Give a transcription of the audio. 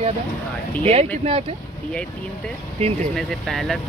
याद है? हाँ, DI कितने आए थे? DI 3 थे, 3 थे। जिसमें से पहला।